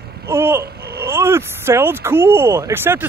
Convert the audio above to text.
It sounds cool, except